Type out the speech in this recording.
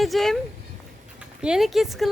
Anneciğim, yeni Kids.